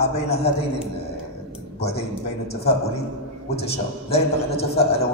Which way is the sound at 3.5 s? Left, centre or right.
Centre.